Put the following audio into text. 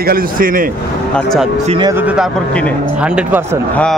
খালি চিনে। আচ্ছা, চিনে যদি তারপর কিনে। 100%। হ্যাঁ।